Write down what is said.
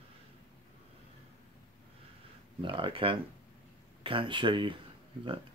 No, I can't show you that.